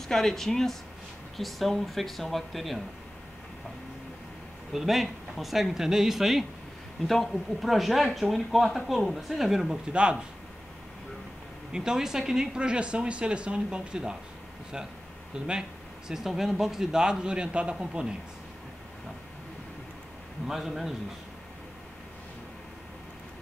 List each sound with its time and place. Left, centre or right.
0.1 s speech: centre
4.7 s speech: centre
11.7 s speech: centre
15.3 s a man's voice: centre
20.4 s speech: centre